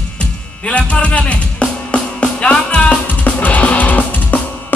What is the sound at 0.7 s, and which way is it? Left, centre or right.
Music, left.